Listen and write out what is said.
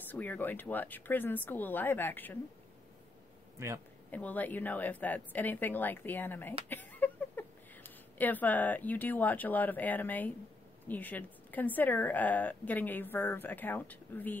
We are going to watch Prison School live action. Yep. And we'll let you know if that's anything like the anime. If you do watch a lot of anime, you should consider getting a VRV account,